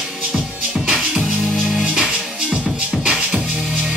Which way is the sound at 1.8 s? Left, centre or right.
Centre.